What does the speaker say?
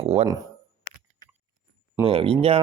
กวน เมื่อวิญญา